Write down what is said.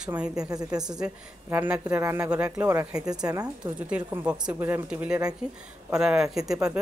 সময় দেখা যেতেছে যে রান্না করে রান্না করে রাখলে ওরা খাইতে চায় না, তো যদি এরকম বক্সে ভরে আমি টেবিলে রাখি ওরা খেতে পারবে।